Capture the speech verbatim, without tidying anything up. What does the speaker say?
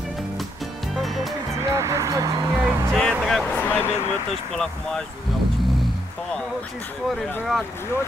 Ia vezi, mă, cine e aici? Ce dracu să mai vezi, mă, tot și pe ăla cum a ajuns, iau ce. Eu ce spore, băiatul. Eu.